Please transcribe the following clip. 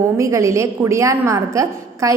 ഭൂമികളിലെ കുടിയാന്മാർക്ക്.